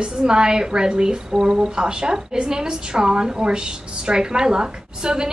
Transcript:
This is my red leaf, or Woolpaca. His name is Tron, or Strike My Luck. So the